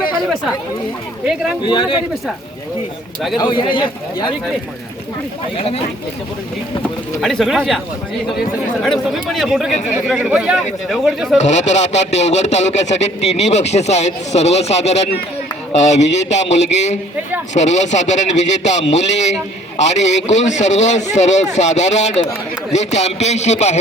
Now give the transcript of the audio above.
खाली बसा, एक रांग पूर्ण खाली बसा. आणि सगळेच या. मॅडम, तुम्ही पण या, फोटो घेतले दुसऱ्याकडे देवगडचे सर. खरं तर आता देवगड तालुक्यासाठी तिन्ही बक्षीस आहेत. सर्वसाधारण विजेता मुलगी, सर्वसाधारण विजेता मुली आणि एकूण सर्वसाधारण जे चॅम्पियनशिप आहे.